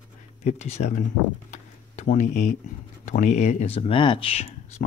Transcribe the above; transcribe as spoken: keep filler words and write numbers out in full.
fifty-seven, twenty-eight. twenty-eight is a match.